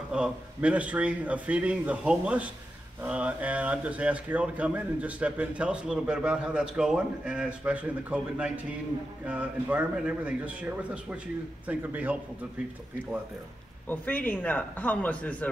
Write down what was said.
Ministry of feeding the homeless. And I've just asked Carol to come in and just step in and tell us a little bit about how that's going, and especially in the COVID-19 environment and everything. Just share with us what you think would be helpful to people out there. Well, feeding the homeless is a